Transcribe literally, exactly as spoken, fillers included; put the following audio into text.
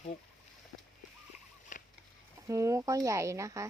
หูก็ใหญ่นะคะ